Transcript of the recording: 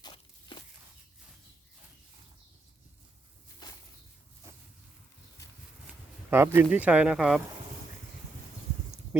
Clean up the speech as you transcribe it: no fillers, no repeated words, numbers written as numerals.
ครับดินที่ใช้นะครับ